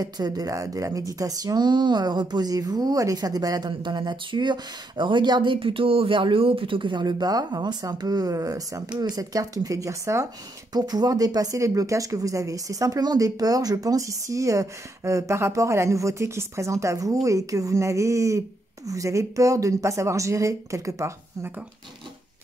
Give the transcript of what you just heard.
De la méditation, reposez-vous, allez faire des balades dans la nature, regardez plutôt vers le haut plutôt que vers le bas, hein, c'est un peu cette carte qui me fait dire ça, pour pouvoir dépasser les blocages que vous avez. C'est simplement des peurs, je pense, ici, par rapport à la nouveauté qui se présente à vous et que vous avez peur de ne pas savoir gérer quelque part, d'accord ?